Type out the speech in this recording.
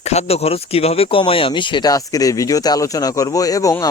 খাদ্য খরচ কিভাবে কমাই আমি সেটা আজকের এই ভিডিওতে আলোচনা করব এবং।